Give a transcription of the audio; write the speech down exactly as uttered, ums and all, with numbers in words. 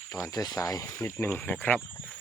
ตอนสายๆนิดหนึ่งนะครับ